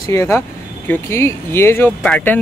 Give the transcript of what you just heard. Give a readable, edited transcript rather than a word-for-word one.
ये था क्योंकि ये जो पैटर्न।